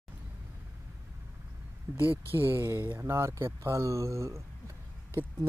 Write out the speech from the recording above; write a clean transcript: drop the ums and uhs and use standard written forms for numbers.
देखिए अनार के फल कितने।